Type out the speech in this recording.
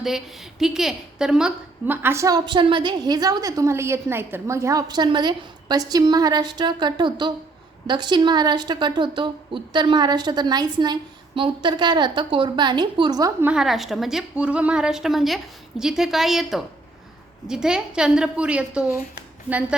ठीक आहे. तर मग अशा ऑप्शनमध्ये हे जाऊ दे, तुम्हाला येत नाही तर मग ह्या ऑप्शनमध्ये पश्चिम महाराष्ट्र कट होतो, दक्षिण महाराष्ट्र कट होतो, उत्तर महाराष्ट्र तर नाहीच नाही. मग उत्तर काय राहतं? कोरबा आणि पूर्व महाराष्ट्र. म्हणजे पूर्व महाराष्ट्र म्हणजे जिथे काय येतं, जिथे चंद्रपूर येतो, नंतर.